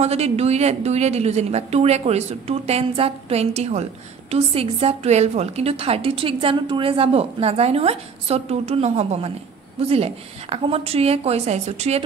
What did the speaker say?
মই যদি দুইৰে দিলোঁ, যেনিবা টুৰে কৰিছোঁ, 2 10 জা 20 হ'ল, 2 6 জা 12 হ'ল, কিন্তু 33ক জানো টুৰে যাব? নাযায় নহয়। চ' টুটো নহ'ব মানে, বুজিলে? আকৌ মই থ্ৰীয়ে কৈ চাইছোঁ, থ্ৰীয়ে।